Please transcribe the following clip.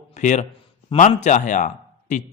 فیر من چاہیا۔